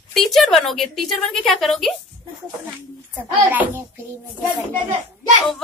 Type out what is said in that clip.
Teacher बनोगे? Teacher बन के क्या करोगी? सबको पढ़ाएंगे फ्री में जो गरीब।